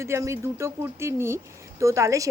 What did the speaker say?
যদি আমি দুটো কুর্তি নিই তো তাহলে।